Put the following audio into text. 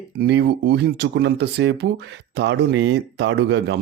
నీవు ఊహించుకున్నంతసేపు తాడుని తాడుగా.